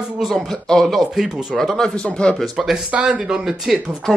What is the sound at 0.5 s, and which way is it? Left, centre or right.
Speech, centre.